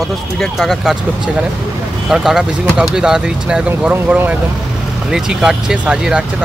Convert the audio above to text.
কত স্পিডে কাকা কাজ করছে এখানে, কারণ কাকা বেশিক্ষণ কাউকেই দাঁড়াতে দিচ্ছে না, একদম গরম গরম একদম লেচি কাটছে, সাজিয়ে রাখছে।